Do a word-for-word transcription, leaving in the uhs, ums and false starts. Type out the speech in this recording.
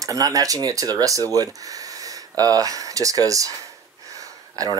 I'm not matching it to the rest of the wood, uh, just 'cause I don't know.